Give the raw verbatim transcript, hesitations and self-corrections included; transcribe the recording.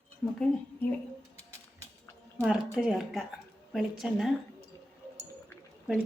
നമുക്ക് ഈ വറുത്ത് ചേർക്കാം. വെളിച്ചെണ്ണ.